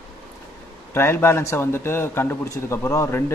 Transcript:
trial பேலன்ஸை வந்துட்டு கண்டுபிடிச்சதுக்கப்புறம் ரெண்டு